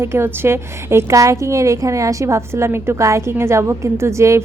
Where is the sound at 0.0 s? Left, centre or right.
Right.